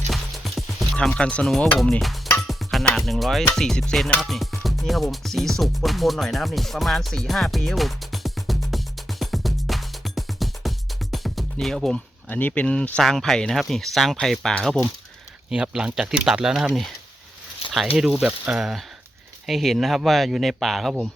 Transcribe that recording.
ทำคันสโนว์ครับผมนี่ ขนาด 140 เซนนะครับนี่นี่ครับผมสีสุกปนๆหน่อยนะครับนี่ประมาณ 4-5 ปีครับผม นี่ครับผม อันนี้เป็นซางไผ่นะครับนี่ซางไผ่ป่าครับผม นี่ครับหลังจากที่ตัดแล้วนะครับนี่ ถ่ายให้ดูแบบ ให้เห็นนะครับว่าอยู่ในป่าครับผม